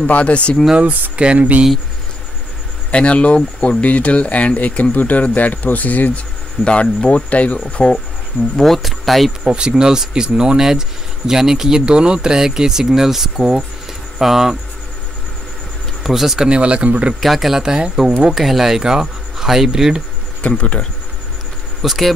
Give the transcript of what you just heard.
बाद है signals can be analogue और digital and a computer that processes that both type of signals is known as, यानी कि ये दोनों तरह के सिग्नल्स को प्रोसेस करने वाला कंप्यूटर क्या कहलाता है, तो वो कहलाएगा हाइब्रिड कंप्यूटर। उसके।